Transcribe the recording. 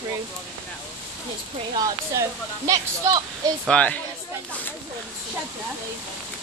Through. And it's pretty hard. So next stop is Right. Shed there.